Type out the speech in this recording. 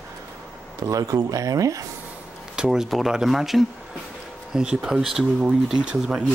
The local area. Tourist board, I'd imagine. Here's your poster with all your details about your